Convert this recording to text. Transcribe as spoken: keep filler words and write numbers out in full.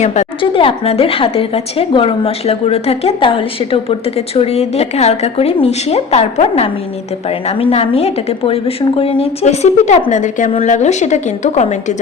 যদি আপনাদের হাতের কাছে গরম মশলা গুঁড়ো থাকে তাহলে সেটা উপর থেকে ছড়িয়ে দিয়ে হালকা করে মিশিয়ে তারপর নামিয়ে নিতে পারেন। আমি নামিয়ে এটাকে পরিবেশন করে নিচ্ছি। রেসিপিটা আপনাদের কেমন লাগলো সেটা কিন্তু কমেন্টে।